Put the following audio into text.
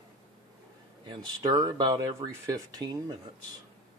And stir about every 15 minutes.